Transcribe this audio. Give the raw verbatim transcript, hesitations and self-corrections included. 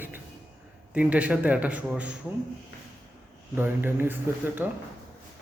তিনটের সাথে একটা washroom, drawing dining space এটা।